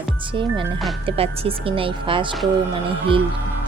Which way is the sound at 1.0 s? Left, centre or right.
Centre.